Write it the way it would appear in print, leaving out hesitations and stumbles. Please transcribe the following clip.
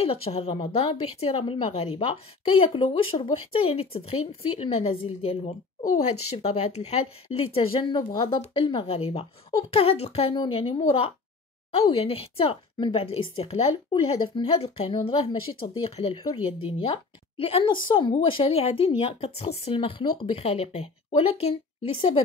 طيلة شهر رمضان باحترام المغاربة كياكلوا ويشربوا حتى يعني التدخين في المنازل ديالهم، وهذا الشيء بطبيعة الحال لتجنب غضب المغاربة. وبقى هذا القانون يعني مورا أو يعني حتى من بعد الاستقلال. والهدف من هذا القانون راه ماشي تضييق على الحرية الدينية، لأن الصوم هو شريعة دينية كتخص المخلوق بخالقه، ولكن لسبب.